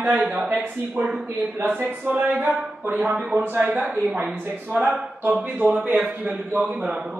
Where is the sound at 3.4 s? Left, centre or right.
Right.